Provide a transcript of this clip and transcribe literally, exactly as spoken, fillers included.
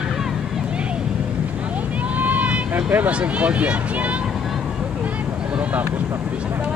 M M as in Claudia. So, ako tapos practice na.